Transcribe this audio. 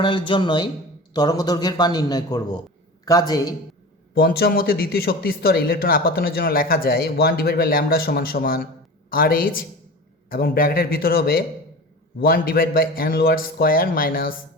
বর্ণালীর জন্যই তরঙ্গ দৈর্ঘ্যের মান নির্ণয় করব। কাজেই পঞ্চম হতে দ্বিতীয় শক্তি স্তরে ইলেকট্রন আপাতনের জন্য লেখা যায় 1 divide by lambda সমান সমান আর এইচ এবং ব্র্যাকেটের ভিতর হবে 1 divide by n lower square minus।